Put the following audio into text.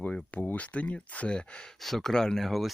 Пустині, це сакральне.